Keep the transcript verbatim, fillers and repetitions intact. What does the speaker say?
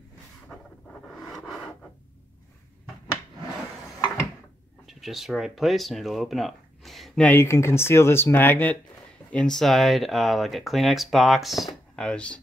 To just the right place and it'll open up. Now you can conceal this magnet inside uh, like a Kleenex box. I was